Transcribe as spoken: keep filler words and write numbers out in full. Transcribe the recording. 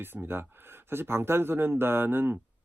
있습니다. 사실 방탄소년단은